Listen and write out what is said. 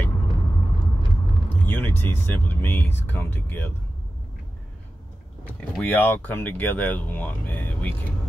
Unity simply means come together. If we all come together as one, man, we can.